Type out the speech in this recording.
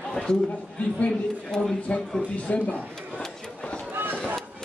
Who have to defend it on the 10th of December.